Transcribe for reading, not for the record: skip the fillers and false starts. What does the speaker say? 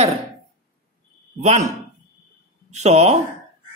1. So